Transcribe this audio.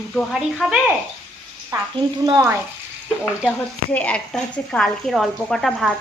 দুটো হাঁড়ি খাবে তা কিন্তু নয়, ওইটা হচ্ছে একটা হচ্ছে কালকের অল্প কটা ভাত।